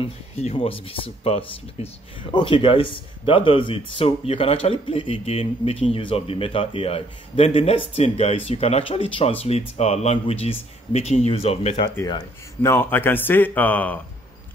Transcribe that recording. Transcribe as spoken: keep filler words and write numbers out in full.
You must be super slow. Okay, guys, that does it. So you can actually play a game making use of the Meta A I. Then the next thing, guys, you can actually translate uh, languages making use of Meta A I. Now I can say uh,